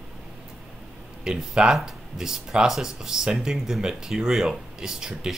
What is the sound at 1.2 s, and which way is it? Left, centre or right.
Speech, centre.